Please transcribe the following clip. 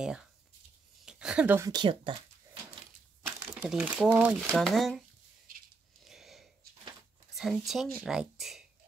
너무 귀엽다. 그리고 이거는 산책 라이트.